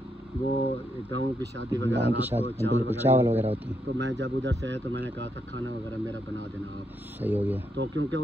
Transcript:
वो गाँव की शादी वगैरह, गाँव की शादी, चावल वगैरह होती है। तो मैं जब उधर से आया तो मैंने कहा था खाना वगैरह मेरा बना देना आप। सही हो गया। तो क्योंकि।